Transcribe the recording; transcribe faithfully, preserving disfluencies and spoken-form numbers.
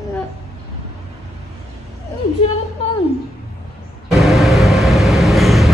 Ay, sino mo.